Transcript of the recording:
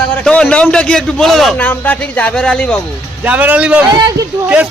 তোমার নামটা কি একটু বলে দাও। নামটা ঠিক জাবের আলী বাবু। জাবের আলী বাবু।